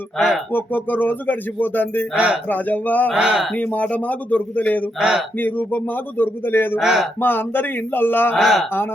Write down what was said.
ఒక్కొక్క రోజు గడిచిపోతుంది. రాజవ్వ, నీ మాట మాకు దొరుకుతలేదు, నీ రూపం మాకు దొరుకుతలేదు. మా అందరి ఇండ్లల్లా.